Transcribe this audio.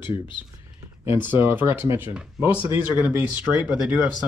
Tubes. And so I forgot to mention, most of these are going to be straight, but they do have some.